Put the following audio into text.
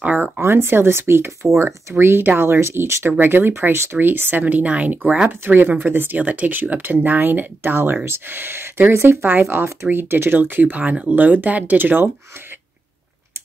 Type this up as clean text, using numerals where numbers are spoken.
Are on sale this week for $3 each. They're regularly priced $3.79. Grab three of them for this deal. That takes you up to $9. There is a 5 off 3 digital coupon. Load that digital.